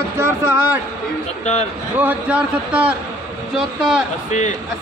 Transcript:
2060, 70, 2070, 74, 80।